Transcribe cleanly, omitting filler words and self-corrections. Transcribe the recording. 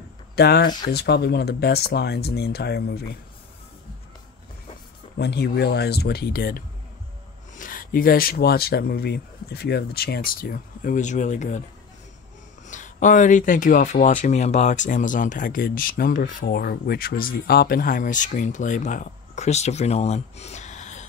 That is probably one of the best lines in the entire movie. When he realized what he did. You guys should watch that movie if you have the chance to. It was really good. Alrighty, thank you all for watching me unbox Amazon package number 4, which was the Oppenheimer screenplay by Christopher Nolan.